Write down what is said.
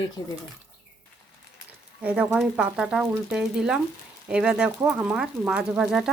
রেখে দেবো। এই দেখো আমি পাতাটা উল্টেই দিলাম। এবার দেখো আমার মাছ ভাজাটা।